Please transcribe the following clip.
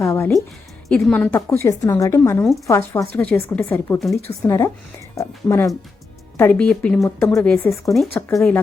కావాలి. ఇది మనం తక్కువ చేస్తున్నాం కాబట్టి మనం ఫాస్ట్గా చేసుకుంటే సరిపోతుంది. చూస్తున్నారా, మన తడిబియ్య పిండి మొత్తం కూడా వేసేసుకొని చక్కగా ఇలా